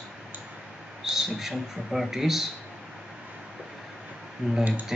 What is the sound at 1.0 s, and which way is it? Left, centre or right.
Speech, centre.